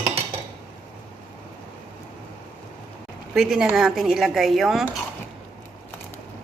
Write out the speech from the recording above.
Pwede na natin ilagay yung